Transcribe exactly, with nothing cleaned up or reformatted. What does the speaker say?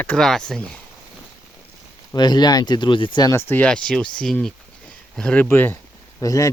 Красень. Ви гляньте, друзі, це настоящі осінні гриби. Ви гляньте.